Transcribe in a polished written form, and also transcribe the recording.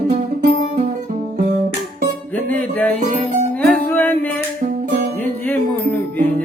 ယနေ့တိုင်ရင်နဲ့ဆွဲနေယဉ်ကျေးမှုနုပညာ။